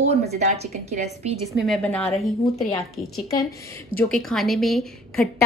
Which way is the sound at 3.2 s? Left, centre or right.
Centre.